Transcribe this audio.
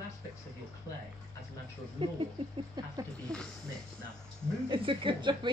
Aspects of your claim, as a matter of law, have to be dismissed. Now, moving It's a good job.